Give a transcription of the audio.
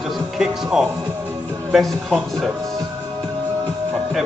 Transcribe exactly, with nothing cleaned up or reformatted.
Just kicks off. Best concerts I've ever.